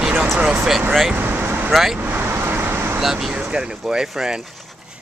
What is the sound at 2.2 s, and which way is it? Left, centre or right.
Vehicle, right.